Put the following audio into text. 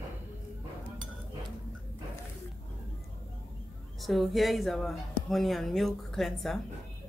So here is our honey and milk cleanser.